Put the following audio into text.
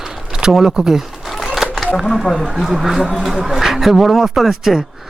চমলক্ষকে বড় মস্তান এসছে।